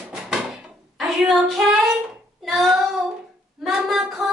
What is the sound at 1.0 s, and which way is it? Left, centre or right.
Child singing, centre.